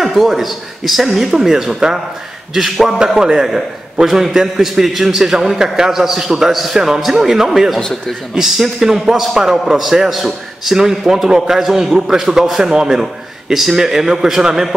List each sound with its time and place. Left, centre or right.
0.0 s a man's voice: centre